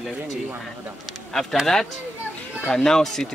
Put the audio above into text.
Left hand. After that, you can now sit.